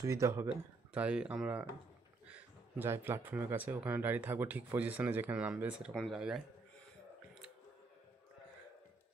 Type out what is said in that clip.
সুবিধা হবে, তাই আমরা যাই প্ল্যাটফর্মের কাছে, ওখানে দাঁড়িয়ে থাকবো ঠিক পজিশনে যেখানে নামবে সেরকম জায়গায়।